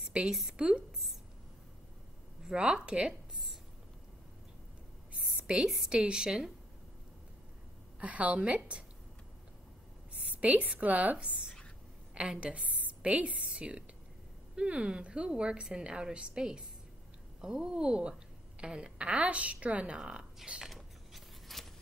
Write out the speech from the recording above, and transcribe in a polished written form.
Space boots, rockets, space station, a helmet, space gloves, and a space suit. Who works in outer space? Oh, an astronaut.